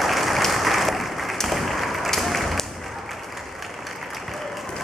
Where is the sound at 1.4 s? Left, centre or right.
Centre.